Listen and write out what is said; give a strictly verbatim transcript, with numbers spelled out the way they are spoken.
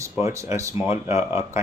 Birds, a small, uh, a kind.